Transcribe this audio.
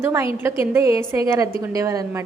మా ఇంట్లో కింద ఏఎస్ఐ గారు అద్దెకుండేవారు అనమాట.